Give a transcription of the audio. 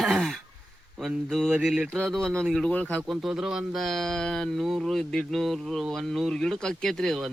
1.5 litre ಅದು ಒಂದೊಂದು ಗಿಡಗಳಿಗೆ ಹಾಕೊಂತ ಹೋದ್ರೆ ಒಂದು 100, 150, 100 ಗಿಡಕ್ಕೆ ಆಕ್ಕೇತ್ರಿ.